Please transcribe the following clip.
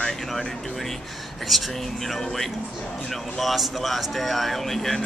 You know, I didn't do any extreme, you know, weight, you know, loss the last day. I only ended